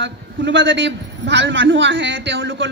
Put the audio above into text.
কোনোবা যদি ভাল মানুহ আহে, তেওঁলোকৰ।